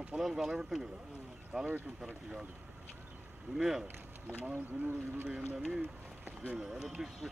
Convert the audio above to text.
పొలాలు కాలబెడతాం కదా, కాలబెట్టడం కరెక్ట్ కాదు, దున్నేయాలి. ఇక మనం దున్నుడు గిన్నుడు ఏందని ఇదేం కదా, లేకపోతే.